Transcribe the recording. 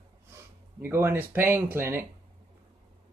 You go in this pain clinic.